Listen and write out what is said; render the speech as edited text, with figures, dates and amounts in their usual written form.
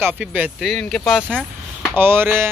काफ़ी बेहतरीन इनके पास हैं। और।